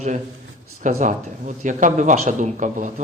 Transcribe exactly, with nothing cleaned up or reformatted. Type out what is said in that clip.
Сказати? От яка би ваша думка була?